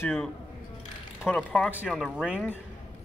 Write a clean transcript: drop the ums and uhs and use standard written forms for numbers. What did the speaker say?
To put epoxy on the ring.